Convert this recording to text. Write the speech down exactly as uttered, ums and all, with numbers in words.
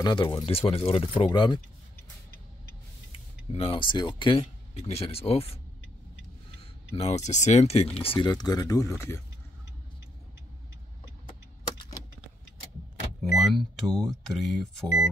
Another one. This one is already programmed. Now say okay, ignition is off. Now it's the same thing. You see what it's gonna do? Look here. One, two, three, four.